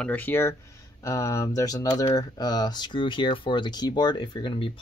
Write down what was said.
Under here, there's another screw here for the keyboard if you're going to be